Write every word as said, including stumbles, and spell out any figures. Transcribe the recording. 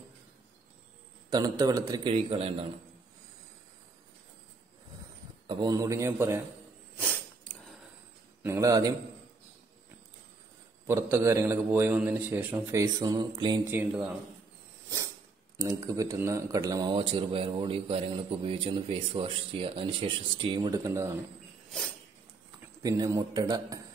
തണുത്ത വെള്ളത്തിൽ കഴുകി കളയേണ്ടതാണ്. അപ്പോൾ ഒന്നുകൂടി ഞാൻ പറയാം, നിങ്ങളാദ്യം പുറത്തെ കാര്യങ്ങളൊക്കെ പോയി വന്നതിന് ശേഷം ഫേസ് ഒന്ന് ക്ലീൻ ചെയ്യേണ്ടതാണ്. നിങ്ങൾക്ക് പറ്റുന്ന കടലമാവോ ചെറുപയർ പൊടിയോ കാര്യങ്ങളൊക്കെ ഉപയോഗിച്ചൊന്ന് ഫേസ് വാഷ് ചെയ്യുക. അതിനുശേഷം സ്റ്റീം എടുക്കേണ്ടതാണ്. പിന്നെ മുട്ടയുടെ